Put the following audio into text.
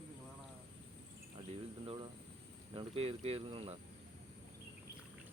അടി വലുതുണ്ടോ അവിടെ? ഞങ്ങൾ കയറി കയറുന്നുണ്ടോ?